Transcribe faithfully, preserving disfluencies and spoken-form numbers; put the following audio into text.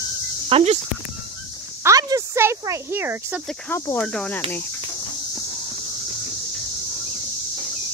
I'm just, I'm just safe right here, except a couple are going at me.